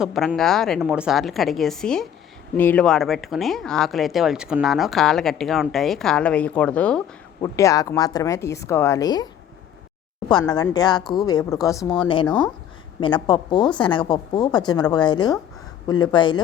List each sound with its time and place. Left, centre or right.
0.0 s speech: centre
10.2 s a woman's voice: centre